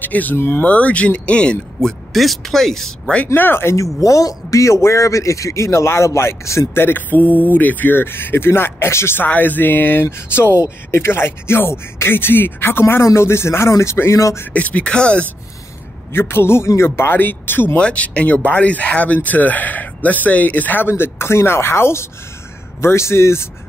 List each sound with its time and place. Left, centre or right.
0.0 s speech: left
2.1 s speech: centre
3.3 s speech: left
3.7 s a man's voice: left
6.7 s speech: left
14.5 s speech: left
16.1 s speech: left
17.7 s speech: centre
20.9 s speech: left